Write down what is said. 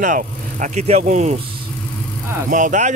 Aqui tem alguns maldade.